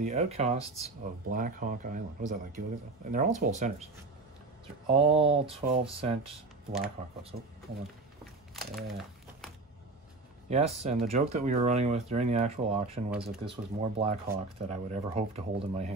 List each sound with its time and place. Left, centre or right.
0.0 s speech: centre
4.9 s speech: centre
8.2 s a sound: centre
10.5 s speech: centre
13.1 s speech: centre
13.9 s speech: centre